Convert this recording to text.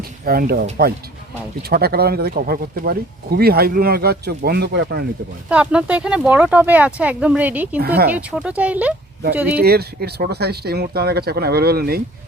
And white. এই ছটা colour আমি তাদের কভার করতে পারি। খুবই হাই ব্লুমার গাছ, চোখ বন্ধ করে আপনারা নিতে পারেন। তো আপনার তো এখানে বড় টবে আছে একদম রেডি, কিন্তু কেউ ছোট চাইলে যদি এর ছোটো সাইজটা এই মুহূর্তে আমাদের কাছে এখন অ্যাভেলেবেল নেই।